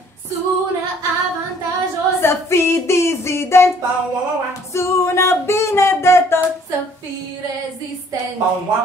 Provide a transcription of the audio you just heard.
Sună avantajos. Să fii dizident. Sună bine de tot. Să fii rezistent.